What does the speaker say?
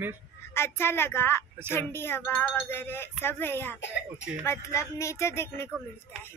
अच्छा लगा, ठंडी हवा वगैरह सब है यहाँ पे। मतलब नेचर देखने को मिलता है।